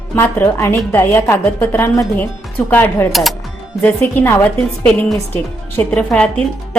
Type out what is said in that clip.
मात्र अनेकदा या कागदपत्रांमध्ये चुका आढळतात, जसे की नावातील स्पेलिंग मिस्टेक, क्षेत्रफळातील.